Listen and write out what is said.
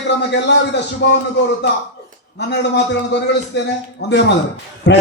ಕಾರ್ಯಕ್ರಮಕ್ಕೆ ಎಲ್ಲಾ ವಿಧ ಶುಭವನ್ನು ಕೋರುತ್ತಾ ನನ್ನೆರಡು ಮಾತುಗಳನ್ನು ಕೊನೆಗೊಳಿಸುತ್ತೇನೆ. ವಂದೇ ಮಾತರಂ.